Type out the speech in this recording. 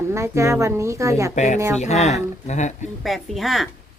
นะจ๊ะวันนี้ก็อยากเป็นแนวทาง นะฮะ 1845